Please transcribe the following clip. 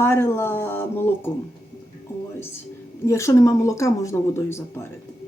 Парила молоком. Ось. Якщо нема молока, можна водою запарити.